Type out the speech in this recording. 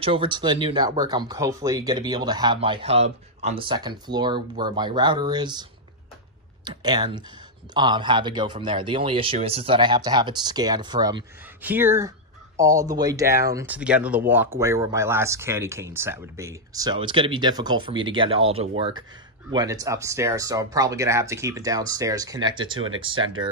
Over to the new network, I'm hopefully going to be able to have my hub on the second floor where my router is and have it go from there. The only issue is that I have to have it scanned from here all the way down to the end of the walkway where my last Candycane set would be. So it's going to be difficult for me to get it all to work when it's upstairs. So I'm probably going to have to keep it downstairs connected to an extender.